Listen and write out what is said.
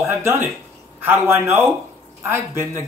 Have done it. How do I know? I've been the